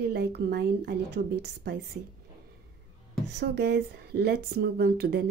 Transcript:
Like mine a little bit spicy. So guys, let's move on to the